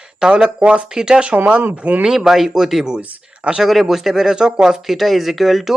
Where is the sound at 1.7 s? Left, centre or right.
Right.